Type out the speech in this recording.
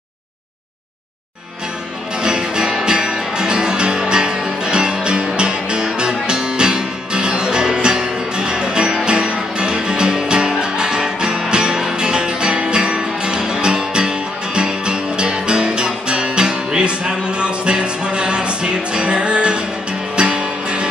Yes, I'm lost, that's what I said to her.